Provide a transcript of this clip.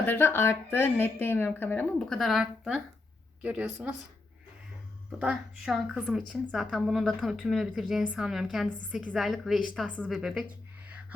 Kadar arttı. Netleyemiyorum kameramı. Bu kadar arttı. Görüyorsunuz. Bu da şu an kızım için. Zaten bunun da tam tümünü bitireceğini sanmıyorum. Kendisi 8 aylık ve iştahsız bir bebek.